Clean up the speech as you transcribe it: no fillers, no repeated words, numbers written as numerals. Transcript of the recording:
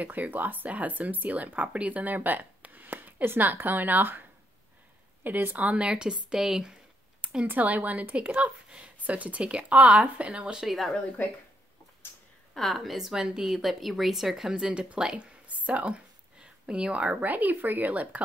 A clear gloss that has some sealant properties in there, but it's not coming off. It is on there to stay until I want to take it off. So to take it off, and I will show you that really quick, is when the lip eraser comes into play. So when you are ready for your lip color,